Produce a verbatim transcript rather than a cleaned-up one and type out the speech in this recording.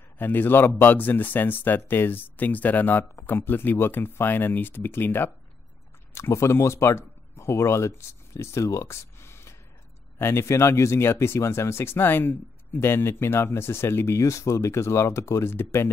And there's a lot of bugs in the sense that there's things that are not completely working fine and needs to be cleaned up. But for the most part, overall, it's, it still works. And if you're not using the L P C one seven six nine, then it may not necessarily be useful because a lot of the code is dependent.